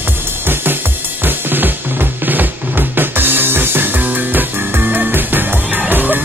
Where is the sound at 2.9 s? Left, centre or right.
Right.